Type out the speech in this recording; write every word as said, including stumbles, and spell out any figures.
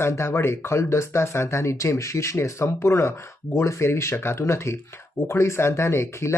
સાંધા વડે ખલદસ્તા સાંધાની જેમ શીર્ષને સંપૂર્ણ ગોળ ફેરવી શકાતું નથી. ઉખડી સાંધાને ખીલા.